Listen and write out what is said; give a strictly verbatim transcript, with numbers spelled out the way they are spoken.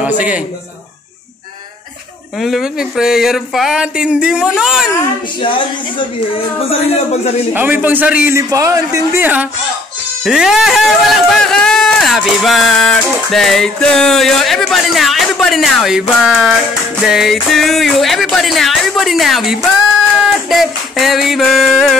Oh, sige. Ang lupit, may prayer pa. Tindi mo nun! Siya, hindi sasabihin. Pang sarili lang, pang sarili. Ah, may pang sarili pa. Ang tindi ha. Yeah! Palakpakan! Happy birthday to you. Everybody now, everybody now. Happy birthday to you. Everybody now, everybody now. Happy birthday, happy birthday.